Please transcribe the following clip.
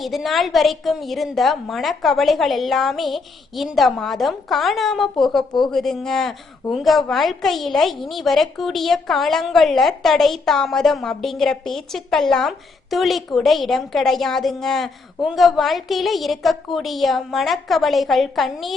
இது நாள் வரைக்கும் இருந்த மனக்கவலைகள் எல்லாமே இந்த மாதம் காணாம போக போகுதுங்க. உங்க வாழ்க்கையில இனி வரக்கூடிய காலங்கள்ல தடை தாமதம் அப்படிங்கிற பேச்சுக்கெல்லாம் துளி கூட இடம் கிடையாதுங்க. உங்க வாழ்க்கையில இருக்கக்கூடிய மனக்கவலைகள், கண்ணீர்.